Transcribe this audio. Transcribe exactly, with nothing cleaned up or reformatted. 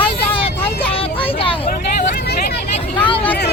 થઈ જાય, થઈ જાય, થઈ જાય. કાંઈ વસ્તુ.